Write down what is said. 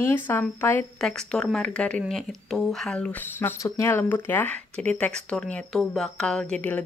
Sampai tekstur margarinnya itu halus. Maksudnya lembut ya. Jadi teksturnya itu bakal jadi lebih